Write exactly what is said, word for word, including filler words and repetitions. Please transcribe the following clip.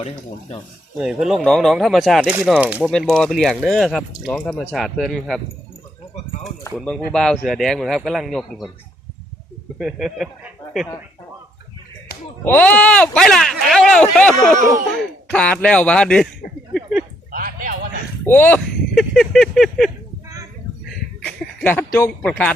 ได้ครับผมพี่น้อง เมื่อยเพิ่นลงหนองหนองธรรมชาติเด้พี่น้องบ่แม่นบ่อไปเลี้ยงเด้อครับหนองธรรมชาติเพิ่นครับ คุณเบิ่งผู้บ่าวเสือแดงเหมือนครับกำลังยกอยู่พุ่น โอ้ไปละเอาแล้ว ขาดแล้วบาดนี้ โอ้ ขาดจงประขาด